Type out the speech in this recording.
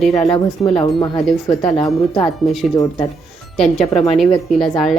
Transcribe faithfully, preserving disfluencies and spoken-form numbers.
शरीराला भस्म लावून महादेव स्वतःला मृत आत्म्याशी जोडतात. त्यांच्याप्रमाणे व्यक्तीला जाळल्या.